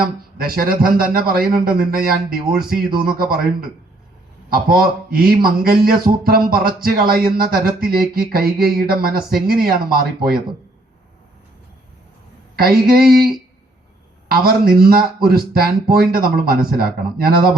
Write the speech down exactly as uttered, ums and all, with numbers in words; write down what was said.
ദശരഥൻ തന്നെ പറയുന്നുണ്ട്, നിന്നെ ഞാൻ ഡിവോഴ്സ് ചെയ്തു എന്നൊക്കെ പറയുന്നുണ്ട്. അപ്പോ ഈ മംഗല്യസൂത്രം പറിച്ചു കളയുന്ന തരത്തിലേക്ക് കൈകേയിയുടെ മനസ്സെങ്ങനെയാണ് മാറിപ്പോയത്? കൈകേയി അവർ നിന്ന ഒരു സ്റ്റാൻഡ് പോയിന്റ് നമ്മൾ മനസ്സിലാക്കണം. ഞാനതാ.